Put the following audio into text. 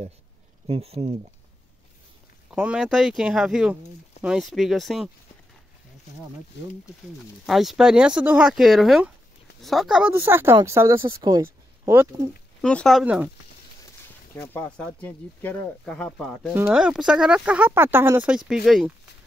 Com fungo. Comenta aí quem já viu uma espiga assim. Essa realmente eu nunca tinha visto. A experiência do vaqueiro, viu? Só acaba do sertão que sabe dessas coisas. Outro não sabe não. Tinha passado, tinha dito que era carrapato, é? Não, eu pensei que era carrapato, tava nessa espiga aí.